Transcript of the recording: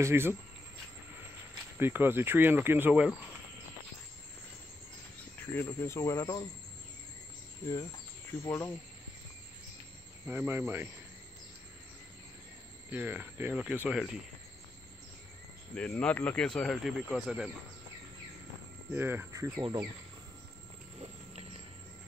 Season because the tree ain't looking so well. The tree ain't looking so well at all. Yeah, tree fall down. My, my, my. Yeah, they ain't looking so healthy. They're not looking so healthy because of them. Yeah, tree fall down.